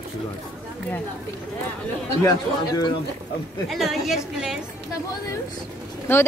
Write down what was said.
Yeah. Yeah, that's what I'm doing. Hello, yes, please. Now, what are those? No.